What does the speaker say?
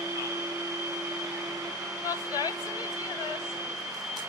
Maar fruit ze niet hier is.